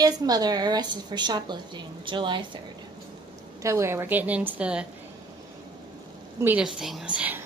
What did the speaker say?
His mother arrested for shoplifting, July 3rd. Don't worry, we're getting into the meat of things.